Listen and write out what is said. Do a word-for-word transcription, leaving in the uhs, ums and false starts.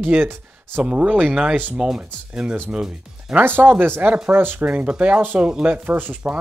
Get some really nice moments in this movie. And I saw this at a press screening, but they also let first responders.